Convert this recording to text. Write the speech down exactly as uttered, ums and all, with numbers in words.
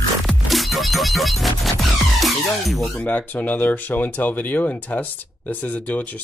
Hey guys, welcome back to another show and tell video and test. This is a do-it-yourself.